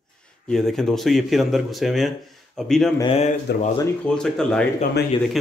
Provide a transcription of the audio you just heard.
ये देखें दोस्तों, ये फिर अंदर घुसे हुए हैं। अभी ना मैं दरवाज़ा नहीं खोल सकता, लाइट कम है। ये देखें।